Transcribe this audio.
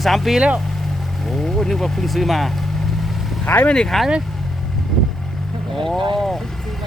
3 ปีแล้ว โอ้นึกว่าเพิ่งซื้อมา ขายไหมนี่ขายไหม โอ้ ซื้อมา